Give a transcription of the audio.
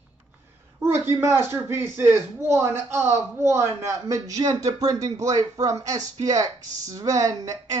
Rookie Masterpieces, 1 of 1, magenta printing plate from SPX, Sven.